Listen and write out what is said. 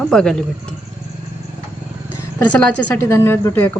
बघायला भेटतील. तर चला, आजच्यासाठी धन्यवाद. भेटू एका.